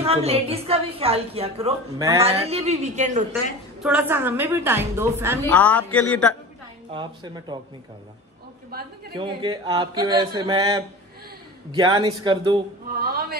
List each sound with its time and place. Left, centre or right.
0.0 s a woman's voice: right
3.8 s speech: centre
5.5 s speech: centre
6.9 s speech: centre
9.1 s speech: centre
13.0 s a man's voice: right